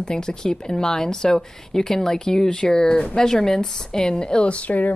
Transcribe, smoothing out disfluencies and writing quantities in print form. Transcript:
Something to keep in mind. So you can like use your measurements in Illustrator.